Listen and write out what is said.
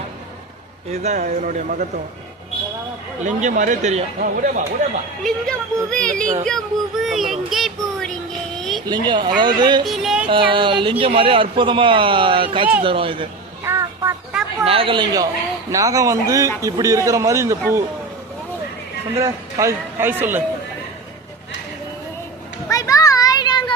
இதுதான் இதனுடைய மகத்துவம். லிங்கம் மாதிரியே தெரியும். லிங்கம் பூவு, லிங்கம் பூவு, எங்கே போறீங்க? லிங்கம் அதாவது லிங்கம் மாதிரி அற்புதமாக காட்சி தரும் இது. நான் கொத்த. நாகலிங்கம். நாகம் வந்து இப்படி இருக்கிற மாதிரி இந்த பூ. சுந்தர, ஹாய் ஹாய் சொல்லு. By by. நாங்க.